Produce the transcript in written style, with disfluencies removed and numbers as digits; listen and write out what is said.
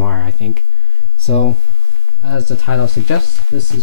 I think. So, as the title suggests, this is